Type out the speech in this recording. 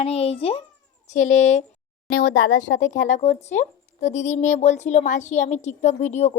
মানে এই যে ছেলে মানে ও দাদার সাথে খেলা করছে। তো দিদির মেয়ে বলছিল, মাসি আমি টিকটক ভিডিও।